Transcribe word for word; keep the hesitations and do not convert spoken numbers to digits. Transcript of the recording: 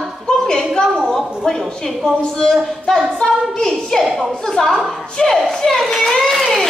公园钢模股份有限公司，咱张义宪董事长，谢谢你。